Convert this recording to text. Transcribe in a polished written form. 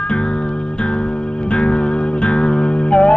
(no speech)